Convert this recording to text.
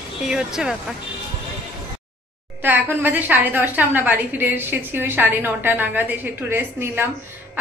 এই হচ্ছে ব্যাপার। তো এখন বাজে 10:30, আমরা বাড়ি ফিরে এসেছি ওই 9:30 নাগাদ, এসে একটু রেস্ট নিলাম।